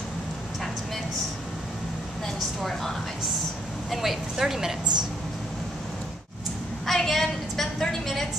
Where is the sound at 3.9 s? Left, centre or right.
Centre.